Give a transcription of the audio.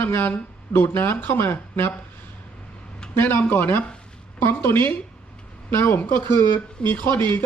ทำงานดูดน้ำเข้ามานะครับ แนะนำก่อนนะครับ ปั๊มตัวนี้ นะครับผมก็คือมีข้อดีก็